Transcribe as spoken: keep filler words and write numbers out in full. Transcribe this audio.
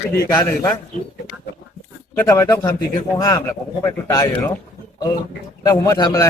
วิธีการอื่นมั้ง ก็ทำไมต้องทำสิ่งที่เขาห้ามล่ะผมก็ไม่เข้าใจอยู่เนาะเออแล้วผมมาทำอะไร